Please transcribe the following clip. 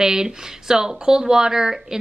Fade. So cold water in